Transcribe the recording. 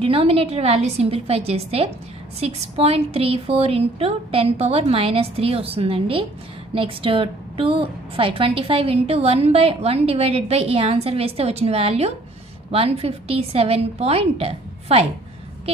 Denominator value simplify చేస్తే 6.34 into 10 power -3 వస్తుందండి. Next 2 5 25 into 1 by 1 divided by ఈ answer వేస్తే వచ్చిన వాల్యూ 157.5.